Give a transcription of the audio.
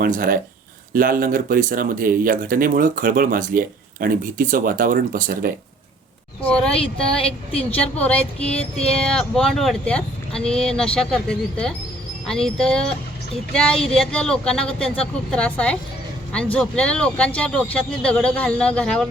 झालाय. लालनगर परिसरामध्ये या घटनेमुळे खळबळ माजली आहे आणि भीतीचं वातावरण पसरलंय. पोरं इथं एक तीन चार पोरं आहेत की ते बॉन्ड वडतात आणि नशा करतात इथं. आणि इथल्या एरियातल्या लोकांना त्यांचा खूप त्रास आहे आणि झोपलेल्या लोकांच्या डोक्यातनी दगडं घालणं, घरावर.